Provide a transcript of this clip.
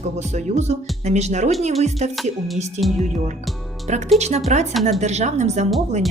Союзу на міжнародній виставці у місті Нью-Йорк. Практична праця над державним замовленням.